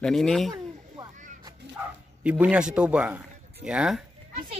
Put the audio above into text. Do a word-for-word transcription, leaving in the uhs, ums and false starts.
Dan ini ibunya si Toba, ya.